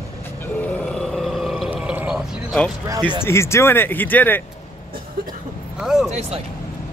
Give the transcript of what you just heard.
Oh, he's doing it. He did it. Oh. It tastes like.